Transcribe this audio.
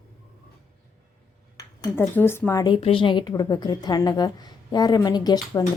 ಇಂಥ ಜ್ಯೂಸ್ ಮಾಡಿ ಫ್ರಿಜ್ನಾಗ ಇಟ್ಬಿಡ್ಬೇಕು ರೀ ತಣ್ಣಗೆ. ಯಾರೇ ಮನೆಗೆ ಗೆಸ್ಟ್ ಬಂದ್ರೆ.